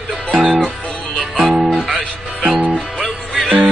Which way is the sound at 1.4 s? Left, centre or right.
Centre.